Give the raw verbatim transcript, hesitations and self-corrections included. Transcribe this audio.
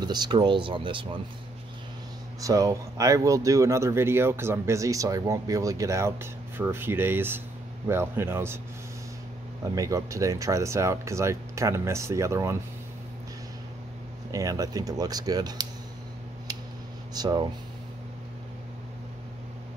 The scrolls on this one. So I will do another video because I'm busy, so I won't be able to get out for a few days. Well, who knows? I may go up today and try this out because I kind of missed the other one, and I think it looks good. So.